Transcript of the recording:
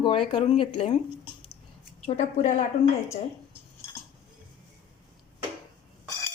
गोळे करून घेतले मी. छोट्या पुऱ्या लाटून घ्यायच्या आहे.